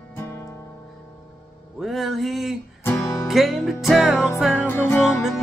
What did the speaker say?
Well, he came to town, found the woman.